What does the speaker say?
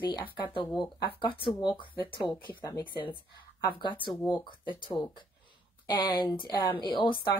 I've got to walk the talk, if that makes sense. I've got to walk the talk. And it all started.